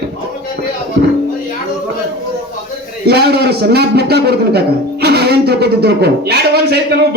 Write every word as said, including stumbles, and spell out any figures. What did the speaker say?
ಎರಡು ವರ್ಷ ನಾ ಬುಕ್ಕ ಕೊಡ್ತೀನಿ ಕಾಕ, ಏನ್ ತಿಳ್ಕೊತಿ ತಿಳ್ಕೊ. ಎರಡು ವರ್ಷ ಐತನು.